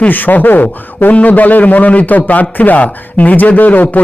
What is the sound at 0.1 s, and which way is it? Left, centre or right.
A man's voice, left.